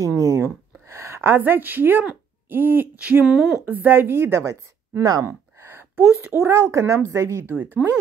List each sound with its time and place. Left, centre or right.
0.0 s a sound: right
2.5 s a woman's voice: right
3.3 s speech: centre
3.6 s a woman's voice: right
7.5 s a woman's voice: right